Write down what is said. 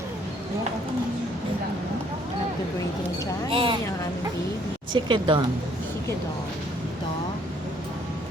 Ayan, okay. Nagbe-braiding Johnny, ang aming baby. Chikedon. Chikedon. Ito.